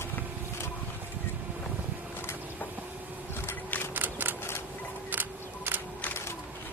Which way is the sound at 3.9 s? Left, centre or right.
Right.